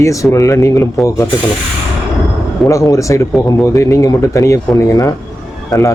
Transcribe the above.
சூழலில் நீங்களும் போக கற்றுக்கணும். உலகம் ஒரு சைடு போகும்போது நீங்கள் மட்டும் தனியாக போனீங்கன்னா நல்லா.